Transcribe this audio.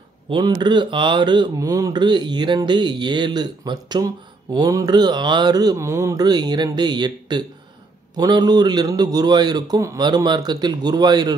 16327 மற்றும் 16328 புனலூரிலிருந்து குருவாயூருக்கும் மறுமார்க்கத்தில் குருவாயூரில்.